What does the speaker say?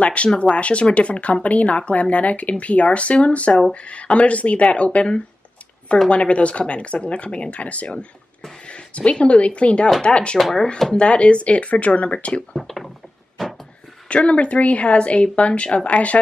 Collection of lashes from a different company, not Glamnetic, in PR soon. So I'm gonna just leave that open for whenever those come in, because I think they're coming in kind of soon. So we completely cleaned out that drawer. That is it for drawer number 2. Drawer number 3 has a bunch of